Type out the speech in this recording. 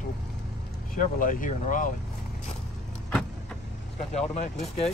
Chevrolet here in Raleigh. It's got the automatic lift gate.